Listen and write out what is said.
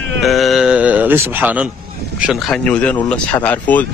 D iṣebḥanen. Ca n xan yudan, wala ṣḥab Ɛerfud.